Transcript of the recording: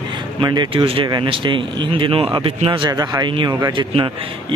Monday, Tuesday, Wednesday, इन दिनों अब इतना ज़्यादा हाई नहीं होगा जितना।